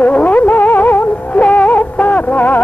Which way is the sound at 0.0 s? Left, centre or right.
Left.